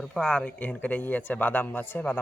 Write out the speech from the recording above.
আর এখান করে ইয়ে আছে, বাদাম আছে, বাদাম।